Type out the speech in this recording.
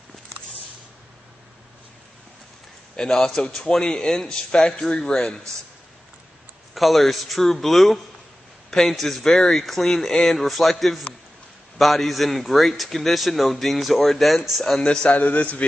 And also 20-inch factory rims. Color is true blue. Paint is very clean and reflective. Body's in great condition, no dings or dents on this side of this vehicle.